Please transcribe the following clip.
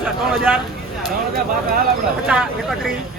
3000 50 31.